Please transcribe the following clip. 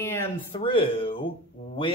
Through.